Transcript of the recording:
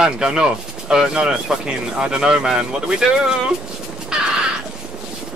Go north. No, fucking, I don't know, man. What do we do?